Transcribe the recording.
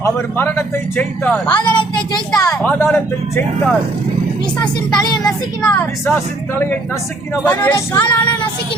அவர் மரணத்தை ஜெயித்தார். பாதாளத்தை ஜெயித்தார். பாதாளத்தை ஜெயித்தார். பிசாசின் தலையை நசுக்கினார். பிசாசின் தலையை நசுக்கினவர் தன்னுடைய இயேசு. காலால நசுக்கினார்.